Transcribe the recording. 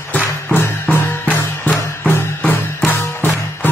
(no speech)